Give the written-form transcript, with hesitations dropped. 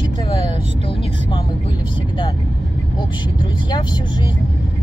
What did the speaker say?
Учитывая, что у них с мамой были всегда общие друзья всю жизнь.